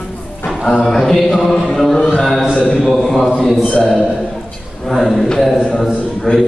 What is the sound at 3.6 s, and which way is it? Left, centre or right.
Speech, left.